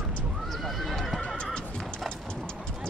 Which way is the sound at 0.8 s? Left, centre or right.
Centre.